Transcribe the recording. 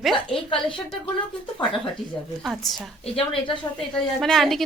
এই কালেকশনটা গুলো কিন্তু ফাটাফাটি যাবে। আচ্ছা। এই যেমন এটার সাথে এটা যাচ্ছে। মানে আন্টি।